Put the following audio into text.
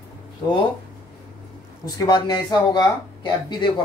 तो उसके बाद में ऐसा होगा, कैप भी देखो।